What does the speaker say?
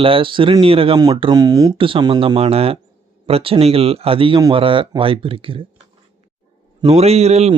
சிறுநீரகம் மற்றும் மூட்டு சம்பந்தமான பிரச்சனைகள் அதிகம் வர வாய்ப்பு இருக்கிறது. நுரையீரல்.